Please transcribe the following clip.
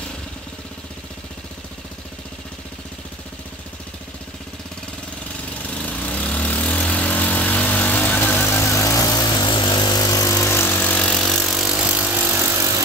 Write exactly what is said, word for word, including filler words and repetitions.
(no speech)